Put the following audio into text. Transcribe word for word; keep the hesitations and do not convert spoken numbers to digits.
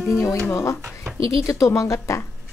이딘이 오이 먹어? 이딘이도 도망갔다.